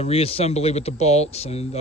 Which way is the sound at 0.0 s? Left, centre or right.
Left.